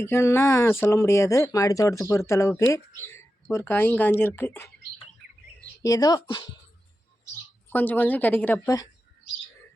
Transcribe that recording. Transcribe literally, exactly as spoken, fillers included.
கிடைக்குன்னா சொல்ல முடியாது. மாடி தோட்டத்தை பொறுத்தளவுக்கு ஒரு காயும் காஞ்சிருக்கு. ஏதோ கொஞ்சம் கொஞ்சம் கிடைக்கிறப்ப.